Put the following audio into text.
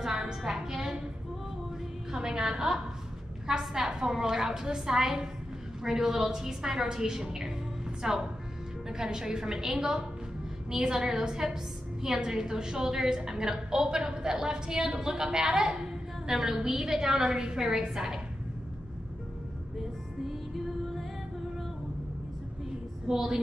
Arms back in, coming on up, press that foam roller out to the side. We're gonna do a little T-spine rotation here. So I'm gonna kind of show you from an angle. Knees under those hips, hands underneath those shoulders. I'm gonna open up with that left hand, look up at it, then I'm gonna weave it down underneath my right side. Holding